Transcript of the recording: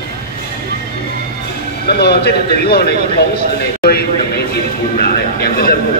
那么这个队伍呢，伊同时呢推两个任务啦，两个任务。